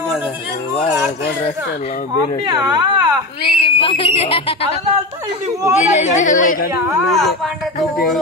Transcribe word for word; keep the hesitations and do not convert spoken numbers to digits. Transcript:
அப்படியா? அதனால தான் இப்படி ஓட. பண்றது.